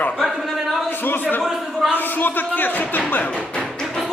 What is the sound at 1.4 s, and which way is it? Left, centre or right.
Speech, centre.